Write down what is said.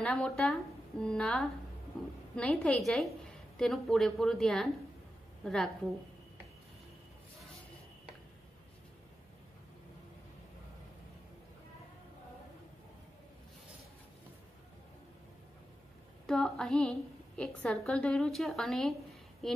નાના મોટા ના નહીં થઈ જાય તેનું પૂરેપૂરું ધ્યાન રાખવું. તો અહીં એક સર્કલ દોર્યું છે અને.